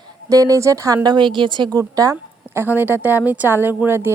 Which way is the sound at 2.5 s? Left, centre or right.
Right.